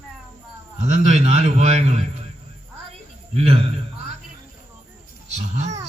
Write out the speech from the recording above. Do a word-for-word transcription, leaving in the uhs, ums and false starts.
അതെന്തോ ഈ നാല് ഉപായങ്ങൾ? ഇല്ല. ആഹാ.